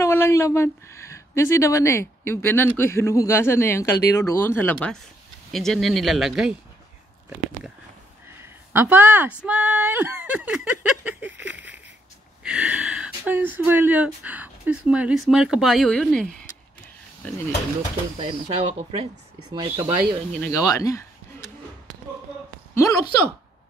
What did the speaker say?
Walang laman. Kasi naman eh, yung biyenan ko, hinuhugasan na yung kaldero doon sa labas. Eh, dyan niya nilalagay. Talaga. Apa! Smile! Ay, smile niya. Smile, smile kabayo yun eh. Ano, niloloko tayo ng asawa ko, friends. Smile kabayo ang ginagawa niya. Mul opso!